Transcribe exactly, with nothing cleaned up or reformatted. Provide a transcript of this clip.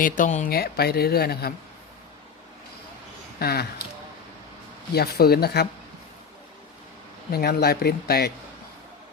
นี่ต้องแงะไปเรื่อยๆนะครับ อ่า อย่าฝืนนะครับ ไม่งั้นลายปริ้นแตก